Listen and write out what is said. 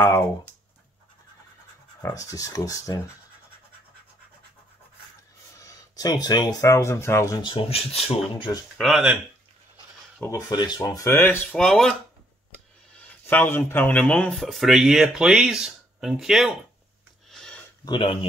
That's disgusting. 2, 2, 1,000, 1,000, 200, 200. Right then. We'll go for this one first. Flower. £1,000 a month for a year, please. Thank you. Good on you.